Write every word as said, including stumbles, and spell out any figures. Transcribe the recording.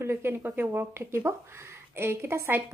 লৈকে এনেকুৱাকৈ ৱৰ্ক থাকিব। এইকেইটা ছাইড।